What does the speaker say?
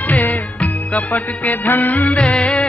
कपट के धंधे।